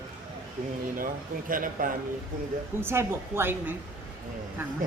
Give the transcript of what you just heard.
กุ้งมีเนาะ กุ้งแช่น้ำปลามีกุ้งเยอะ กุ้งแช่บวกควยไหม สั่งมา